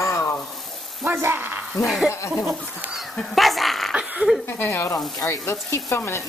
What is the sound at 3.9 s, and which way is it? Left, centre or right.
Speech, centre.